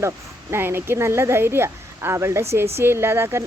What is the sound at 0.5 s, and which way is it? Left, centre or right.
A woman's voice, right.